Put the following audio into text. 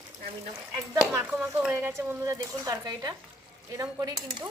নামিয়ে নেবো। একদম মাখো মাখো হয়ে গেছে বন্ধুরা, দেখুন তরকারিটা এরকম করেই কিন্তু।